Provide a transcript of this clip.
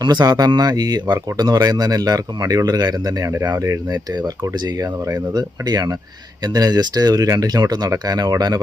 നമ്മൾ സാധാരണ ഈ വർക്കൗട്ട് എന്ന് പറയുന്നതിന് എല്ലാവർക്കും മടിയുള്ളൊരു കാര്യം തന്നെയാണ്. രാവിലെ എഴുന്നേറ്റ് വർക്കൗട്ട് ചെയ്യുക എന്ന് പറയുന്നത് മടിയാണ്. എന്തിനാ ജസ്റ്റ് ഒരു 2 കിലോമീറ്റർ നടക്കാനോ ഓടാനോ.